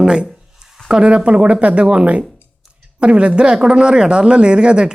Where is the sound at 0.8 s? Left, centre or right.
Centre.